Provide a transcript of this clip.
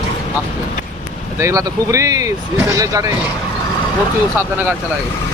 আসতে। এগুলা তো খুব রিস্ক, গাড়ি প্রচুর সাবধানে গাড়ি চালায়।